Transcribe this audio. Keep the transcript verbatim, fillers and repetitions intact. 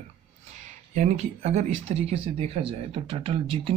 यानी कि अगर इस तरीके से देखा जाए तो टर्टल जितनी।